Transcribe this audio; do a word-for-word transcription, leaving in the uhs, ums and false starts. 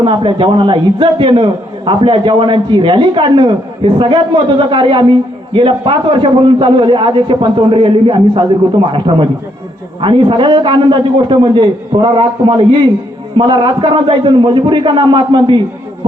आपल्या जवानाला इज्जत देणं, आपल्या जवानांची रॅली काढणं हे सगळ्यात महत्त्वाचं कार्य आम्ही गेल्या पाच वर्षापासून चालू झाले. आज एकशे पंचावन्न रॅली आम्ही साजरी करतो महाराष्ट्रामध्ये. आणि सगळ्यात एक आनंदाची गोष्ट म्हणजे, थोडा राग तुम्हाला येईल, मला राजकारणात जायचं, मजबुरी का नाम महात्मा.